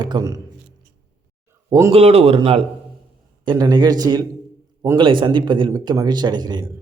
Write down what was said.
வணக்கம். உங்களோடு ஒரு நாள் என்ற நிகழ்ச்சியில் உங்களை சந்திப்பதில் மிக்க மகிழ்ச்சி அடைகிறேன்.